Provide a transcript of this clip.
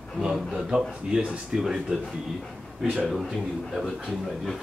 Now the dog's ears is still very dirty, which I don't think you ever clean, right? Do you?